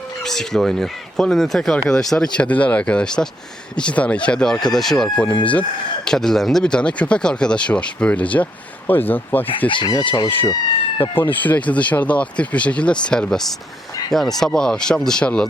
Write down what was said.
Pisikle oynuyor. Pony'nin tek arkadaşları kediler arkadaşlar. İki tane kedi arkadaşı var ponimizin. Kedilerin de bir tane köpek arkadaşı var böylece. O yüzden vakit geçirmeye çalışıyor. Ya pony sürekli dışarıda aktif bir şekilde serbest. Yani sabah akşam dışarılarda.